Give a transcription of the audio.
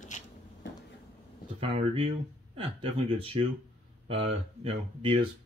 The final review, yeah, definitely good shoe. You know, Adidas.